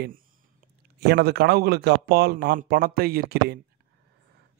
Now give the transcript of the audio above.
எனது கனவுகளுக்கு அப்பால் நான் பணத்தை ஈர்க்கிறேன்.